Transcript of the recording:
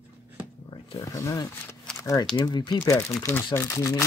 Right there for a minute. All right, the MVP pack from 2017.